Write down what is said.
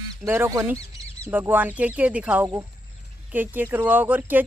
बेरो कोनी भगवान के के दिखाओगो, के के करवाओगो और के।